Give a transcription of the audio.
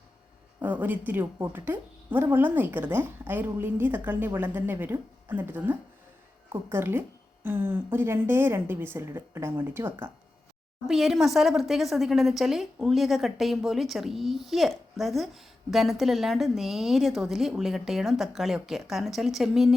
ഒരിത്തിരി ഉപ്പിട്ടിട്ട് വേറെ വെള്ളം ഒഴിക്കരുതേ, ആ ഒരു ഉള്ളിന്റെ തക്കാളിന്റെ വെള്ളം തന്നെ വരും. എന്നിട്ടിതൊന്ന് കുക്കറിൽ ഒരു രണ്ടേ രണ്ട് വിസിൽ ഇടാൻ വേണ്ടിയിട്ട് വെക്കാം. അപ്പോൾ ഈ ഒരു മസാല പ്രത്യേകം ശ്രദ്ധിക്കേണ്ടതെന്ന് വെച്ചാൽ ഉള്ളിയൊക്കെ കട്ട് ചെയ്യുമ്പോൾ ചെറിയ, അതായത് ഘനത്തിലല്ലാണ്ട് നേരിയ തോതിൽ ഉള്ളി കട്ട് ചെയ്യണം, തക്കാളിയൊക്കെ. കാരണം വെച്ചാൽ ചെമ്മീൻ.